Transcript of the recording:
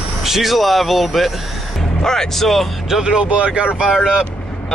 She's alive a little bit. All right, so jumped in old bud, got her fired up.